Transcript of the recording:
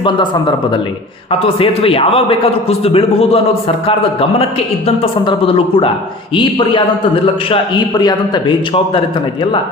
ಬಂದ ಸಂದರ್ಭದಲ್ಲಿ ಅಥವಾ ಸೇತುವೆ ಯಾವಾಗ ಬೇಕಾದರೂ ಕುಸಿದು ಬೀಳಬಹುದು ಅನ್ನೋದು ಸರ್ಕಾರದ ಗಮನಕ್ಕೆ ಇದ್ದಂಥ ಸಂದರ್ಭದಲ್ಲೂ ಕೂಡ ಈ ಪರಿಯಾದಂಥ ನಿರ್ಲಕ್ಷ್ಯ, ಈ ಪರಿಯಾದಂಥ ಬೇಜವಾಬ್ದಾರಿತನ ಇದೆಯಲ್ಲ.